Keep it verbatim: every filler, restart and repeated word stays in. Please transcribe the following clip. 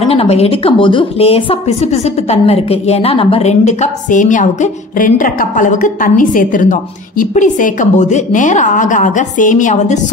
நம்ம எடுக்கும் போது லேசாக பிசு பிசுப்பு தன்மை இருக்குது. ஏன்னா நம்ம ரெண்டு கப் சேமியாவுக்கு ரெண்டரை கப் அளவுக்கு தண்ணி சேர்த்துருந்தோம். இப்படி சேர்க்கும் போது நேரம் ஆக ஆக சேமியா வந்து